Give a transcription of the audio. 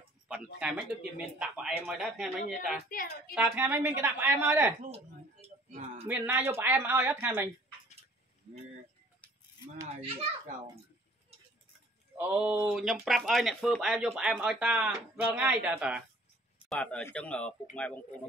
ប៉ុន្តែថ្ងៃមិញដូចជាមានដាក់ផ្អែមឲ្យដែរថ្ងៃមិញតាថ្ងៃមិញមានគេដាក់ផ្អែមឲ្យដែរមានណាយកផ្អែមឲ្យអត់ថ្ងៃមិញ? មកចោ អូខ្ញុំប្រាប់ឲ្យអ្នកធ្វើផ្អែមយកផ្អែមឲ្យតារាល់ថ្ងៃតាបាទអញ្ចឹងពុកម៉ែបងប្អូន។